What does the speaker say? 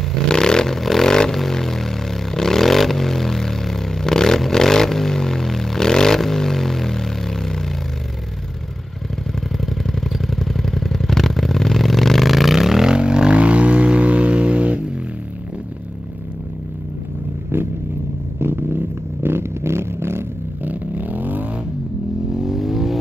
(no speech)